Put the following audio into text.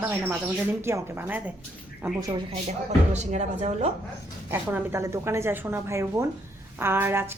হয় না, মাঝে মাঝে নিমকি আমাকে বানায় দেয়, আমি বসে বসে খাই। দেখো কতগুলো সিঙ্গারা ভাজা হলো। এখন আমি তাহলে দোকানে যাই সোনা ভাই বোন। আর আজকে।